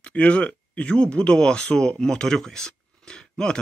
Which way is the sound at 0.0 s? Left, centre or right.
Left.